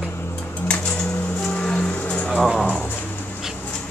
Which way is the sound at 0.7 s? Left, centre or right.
Left.